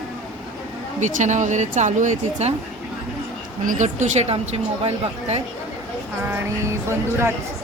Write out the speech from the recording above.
बिछाना वगैरे चालू आहे तिचा. आणि गट्टू शेट आमचे मोबाईल बघतायत आणि बंधुराज.